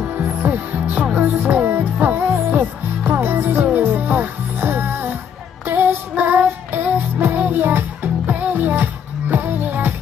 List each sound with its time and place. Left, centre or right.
0.3 s music: right